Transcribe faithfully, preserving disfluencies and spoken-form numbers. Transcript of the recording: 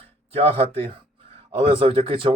тягати. Але завдяки цьому.